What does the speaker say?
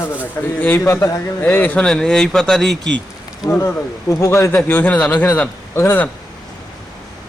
এই পাতা, এই শোনেন, এই পাতারই কি উপকারিতা কি? ওইখানে যান, ওইখানে যান, ওইখানে যান।